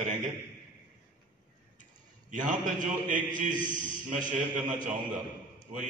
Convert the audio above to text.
करेंगे। यहाँ पे जो एक चीज मैं शेयर करना चाहूंगा वो।